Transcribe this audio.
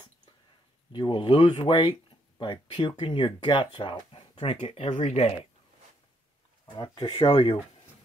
You will lose weight by puking your guts out. Drink it every day. I want to show you.